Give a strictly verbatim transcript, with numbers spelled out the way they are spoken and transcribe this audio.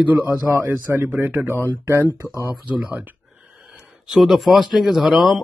Eid al-Azha is celebrated on tenth of Zulhajj. So the fasting is Haram.